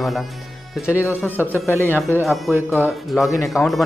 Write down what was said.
वाला। तो चलिए दोस्तों, सबसे पहले यहाँ पे आपको एक लॉगिन अकाउंट।